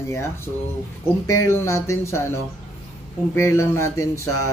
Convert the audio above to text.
Niya. So, compare lang natin sa ano, compare lang natin sa